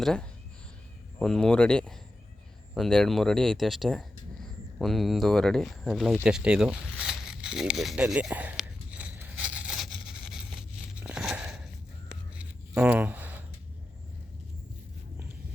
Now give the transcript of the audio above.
ಅಂದರೆ ಒಂದು 3 ಅಡಿ, ಒಂದು 2-3 ಅಡಿ ಐತೆ ಅಷ್ಟೇ, 1.5 ಅಡಿ ಅಗಲ ಐತೆ ಅಷ್ಟೇ ಇದು ಈ ಬೆಡ್ಡಲ್ಲಿ. ಹಾಂ.